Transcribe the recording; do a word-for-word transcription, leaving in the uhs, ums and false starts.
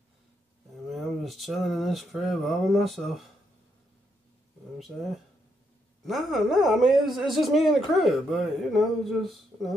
I mean, I'm just chilling in this crib all by myself. You know what I'm saying? Nah, nah, I mean, it's, it's just me in the crib, but, you know, just, you know.